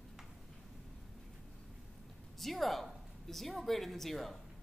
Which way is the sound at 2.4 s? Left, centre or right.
Centre.